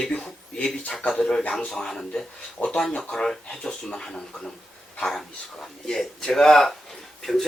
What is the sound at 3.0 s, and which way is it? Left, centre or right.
Speech, centre.